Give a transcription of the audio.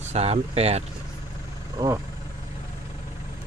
38 โอ้